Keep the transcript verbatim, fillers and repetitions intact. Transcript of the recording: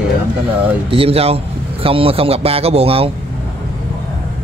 Không trả lời. Chị Diêm sao? Không không gặp ba có buồn không?